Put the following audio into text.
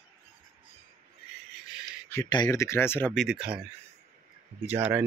ये टाइगर दिख रहा है सर, अभी दिखा है, अभी जा रहा है।